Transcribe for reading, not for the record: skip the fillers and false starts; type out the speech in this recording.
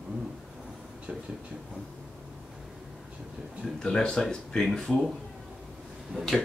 Check, check, check. One. Check, check, check. The left side is painful. Check.